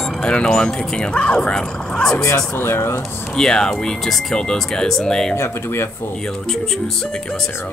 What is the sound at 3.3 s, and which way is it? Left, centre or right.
Speech, centre.